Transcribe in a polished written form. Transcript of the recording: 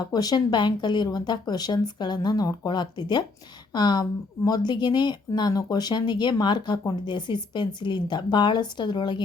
Question ಬ್ಯಾಂಕಲ್ಲಿರುವಂಥ ಕ್ವಶನ್ಸ್ಗಳನ್ನು ನೋಡ್ಕೊಳಾಗ್ತಿದ್ದೆ. ಮೊದಲಿಗೆ ನಾನು ಕ್ವಶನ್ನಿಗೆ mark ಹಾಕ್ಕೊಂಡಿದ್ದೆ ಸಿಸ್ ಪೆನ್ಸಿಲಿಂದ. ಭಾಳಷ್ಟು ಅದರೊಳಗೆ.